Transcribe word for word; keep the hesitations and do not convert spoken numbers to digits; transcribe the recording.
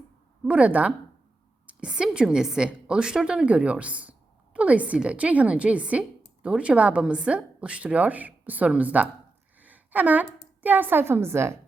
Burada isim cümlesi oluşturduğunu görüyoruz. Dolayısıyla Ceyhan'ın C'si doğru cevabımızı oluşturuyor bu sorumuzda. Hemen diğer sayfamıza.